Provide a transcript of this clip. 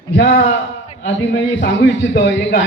ह्या आधी मी सांगू इच्छितो हे गाणं.